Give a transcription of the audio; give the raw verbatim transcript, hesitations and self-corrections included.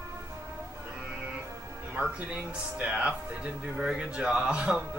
Mm, marketing staff, they didn't do a very good job.